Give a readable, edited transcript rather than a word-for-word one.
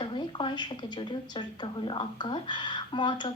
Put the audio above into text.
হয়ে কয়ের সাথে জুড়ে উচ্চারিত হলো অকার। মট।